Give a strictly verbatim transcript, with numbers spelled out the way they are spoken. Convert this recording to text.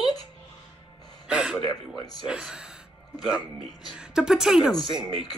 That's what everyone says. The meat. The potatoes. That same meat.